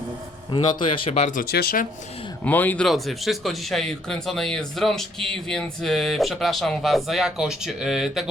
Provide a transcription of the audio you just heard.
No to ja się bardzo cieszę. Moi drodzy, wszystko dzisiaj kręcone jest z rączki, więc przepraszam Was za jakość tego.